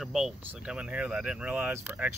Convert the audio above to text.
Bolts that come in here that I didn't realize for extra.